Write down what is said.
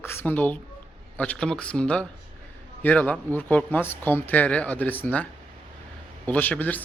Açıklama kısmında yer alan ugurkorkmaz.com.tr adresine ulaşabilirsiniz.